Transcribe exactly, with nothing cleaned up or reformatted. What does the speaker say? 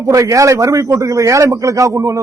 ஏழை வறுமை கோட்டுகிற ஏழை மக்களுக்காக கொண்டு வந்த.